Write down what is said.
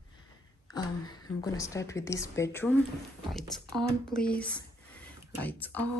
I'm gonna start with this bedroom. Lights on, please. Lights on.